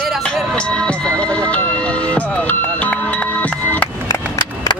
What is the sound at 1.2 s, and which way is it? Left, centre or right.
Music, centre.